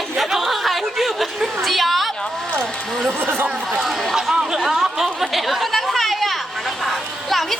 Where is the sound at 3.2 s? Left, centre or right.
Right.